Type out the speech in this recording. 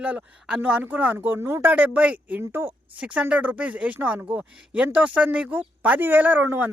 అని నువ్వు అనుకున్నావు అనుకో, 170 ఇంటూ 600 రూపీస్ వేసినావు అనుకో, ఎంత వస్తుంది నీకు? 10,200.